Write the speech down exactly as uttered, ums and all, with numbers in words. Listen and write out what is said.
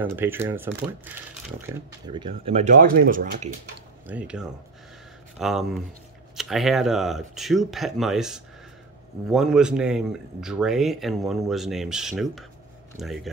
On the Patreon at some point. Okay, here we go. And my dog's name was Rocky. There you go. Um, I had uh, two pet mice. One was named Dre and one was named Snoop. Now you guys.